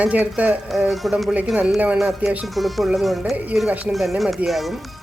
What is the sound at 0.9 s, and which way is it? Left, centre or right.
Speech, centre.